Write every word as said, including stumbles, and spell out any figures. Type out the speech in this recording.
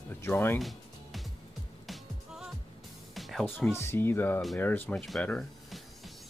The drawing helps me see the layers much better.